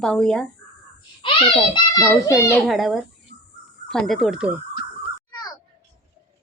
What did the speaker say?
पाहूया. ते काय, भाऊ चढलाय झाडावर, फांद्या तोडतोय.